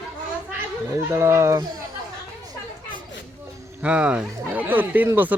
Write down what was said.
এই দাঁড়া। হ্যাঁ, তো 3 বছর।